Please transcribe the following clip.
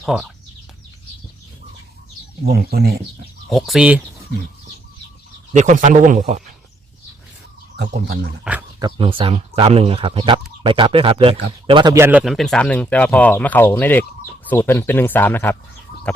พ่อ วงตัวนี้ 64 อืม เด็กความฝันบ่วงบ่พ่อ กับความฝันนั่นแหละ อ่ะกับ1331นะครับให้กลับไปกลับด้วยครับเลย ครับ แต่ว่าทะเบียนรถนั้นเป็น31แต่ว่าพอมาเข้าในเลขสูตรเป็น13นะครับกับ